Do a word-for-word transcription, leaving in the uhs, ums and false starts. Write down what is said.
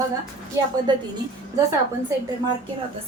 बघा या पद्धतीने जसं आपण सेंटर मार्क केला होता.